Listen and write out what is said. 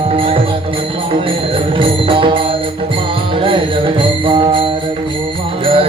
Jai Vithoba Rakhumai. Jai.